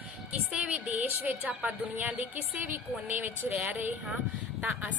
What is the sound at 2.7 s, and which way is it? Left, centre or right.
A woman's voice, right.